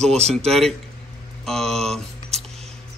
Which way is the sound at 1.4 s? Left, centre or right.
Centre.